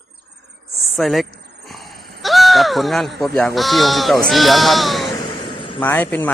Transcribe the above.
ไซเล็ก กับผลงานปบอย่างโอที่69สีเหลืองครับ ไม้เป็นไม้